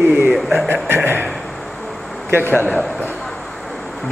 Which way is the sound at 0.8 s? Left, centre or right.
Right.